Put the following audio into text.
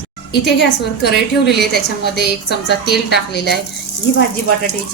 इथे गॅसवर कढई ठेवलेली आहे, त्याच्यामध्ये एक चमचा तेल टाकलेलं आहे. ही भाजी बटाट्याची.